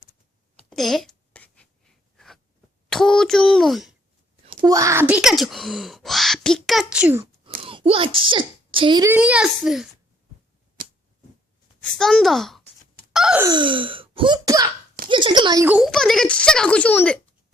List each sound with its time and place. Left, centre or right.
0.7 s a sound: centre
4.6 s speech: centre
7.6 s a child's voice: right
9.1 s speech: centre
11.8 s speech: centre
13.1 s wail: centre
13.5 s throat clearing: centre
15.1 s speech: centre